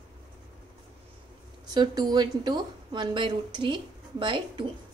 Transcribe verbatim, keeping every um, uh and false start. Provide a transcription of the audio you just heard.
So two into one by root three by two.